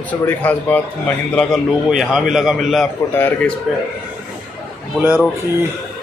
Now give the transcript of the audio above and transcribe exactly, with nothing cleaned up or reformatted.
सबसे बड़ी खास बात, महिंद्रा का लोगो यहाँ भी लगा मिल रहा है आपको टायर के इस पर। बोलेरो की।